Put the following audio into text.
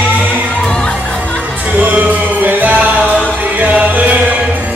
Two without the other.